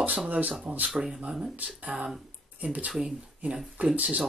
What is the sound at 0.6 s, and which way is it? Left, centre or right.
Speech, right.